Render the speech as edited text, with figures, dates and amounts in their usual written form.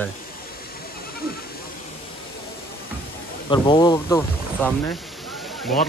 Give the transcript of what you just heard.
है। पर वो तो सामने बहुत।